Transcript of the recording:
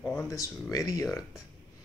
On this very earth.